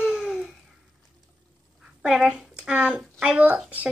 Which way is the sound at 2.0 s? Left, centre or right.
Centre.